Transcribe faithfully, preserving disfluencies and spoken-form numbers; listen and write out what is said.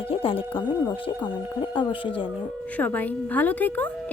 তাহলে কমেন্ট বক্সে কমেন্ট করে অবশ্যই জানিও। সবাই ভালো থেকো।